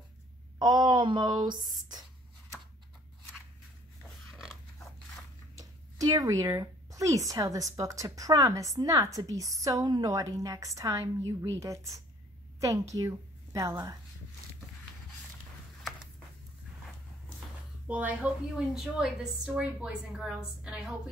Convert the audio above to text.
Almost. Dear reader, please tell this book to promise not to be so naughty next time you read it. Thank you, Bella. Well, I hope you enjoyed this story, boys and girls, and I hope we